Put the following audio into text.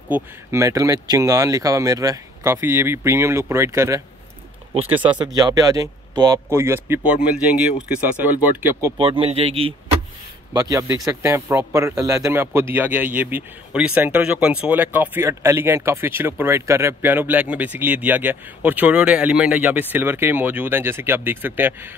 आपको मेटल में चंगान लिखा हुआ मिल रहा है, काफ़ी ये भी premium look provide कर रहा है। उसके साथ साथ यहाँ पे आ जाएँ तो आपको USB port मिल जाएंगे, उसके साथ साथ 12 वाट की आपको पोर्ट मिल जाएगी। बाकी आप देख सकते हैं प्रॉपर लेदर में आपको दिया गया है ये भी। और ये सेंटर जो कंसोल है काफ़ी एलिगेंट, काफ़ी अच्छी लुक प्रोवाइड कर रहा है। पियानो ब्लैक में बेसिकली ये दिया गया है और छोटे छोटे एलिमेंट है यहाँ पे सिल्वर के भी मौजूद हैं, जैसे कि आप देख सकते हैं।